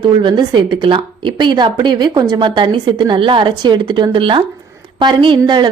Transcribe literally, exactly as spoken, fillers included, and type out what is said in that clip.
தூள் வந்து சேர்த்துக்கலாம். இப்போ இதை அப்படியே கொஞ்சமாக தண்ணி சேர்த்து நல்லா அரைச்சி எடுத்துட்டு வந்துடலாம். பாருங்க, இந்த அளவு.